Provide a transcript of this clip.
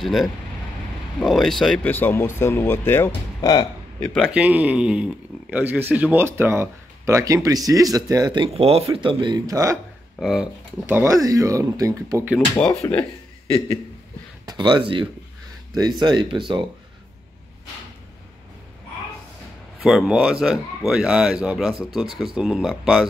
Né? Bom, é isso aí, pessoal, mostrando o hotel. Ah, e pra quem... Eu esqueci de mostrar, ó. Pra quem precisa, tem cofre também, tá? Ó, não tá vazio, ó, não tem o que pôr aqui no cofre, né? Tá vazio. Então é isso aí, pessoal. Formosa, Goiás. Um abraço a todos, que estão na paz.